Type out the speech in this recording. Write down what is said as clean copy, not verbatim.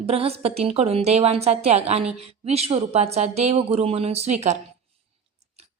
बृहस्पतींकडून देवांचा त्याग आणि विश्वरूपाचा देवगुरू म्हणून स्वीकार.